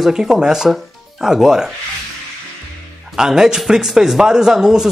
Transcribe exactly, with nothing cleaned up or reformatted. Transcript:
Que começa agora. A Netflix fez vários anúncios.